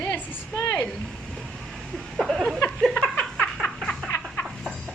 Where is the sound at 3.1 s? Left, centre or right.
Left.